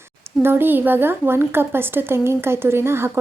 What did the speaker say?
ನೋಡಿ, ಇವಾಗ 1 ಕಪ್ಪಷ್ಟು ತೆಂಗಿನಕಾಯಿ ತುರಿನ.